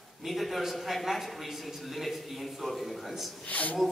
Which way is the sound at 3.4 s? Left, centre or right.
Left.